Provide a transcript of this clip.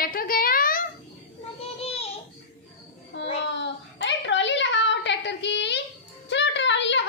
Tractor गया। अरे trolley लगाओ ट्रैक्टर की, चलो ट्रॉली लगाओ।